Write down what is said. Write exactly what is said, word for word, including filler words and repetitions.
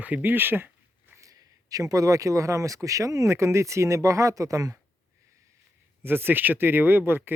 Трохи більше, ніж по два кілограми з куща. Ну, не кондиції небагато, там за цих чотири виборки.